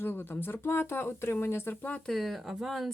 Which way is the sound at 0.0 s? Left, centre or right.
Left.